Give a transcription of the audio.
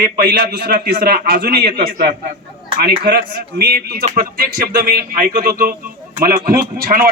पहिला, दुसरा, तिसरा अजूनही येत असतात. आणि खरंच मी तुमचा प्रत्येक शब्द मी ऐकत होतो, मला खूप छान.